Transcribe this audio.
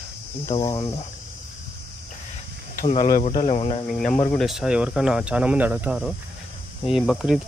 ఎంత బాగుందో. మొత్తం 40 పొట్టేలు ఉన్నాయి. మీకు నెంబర్ కూడా ఇస్తా, ఎవరికైనా చాలా మంది అడుగుతారు. ఈ బక్రీద్.